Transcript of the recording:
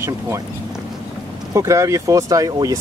Point. Hook it over your forestay or your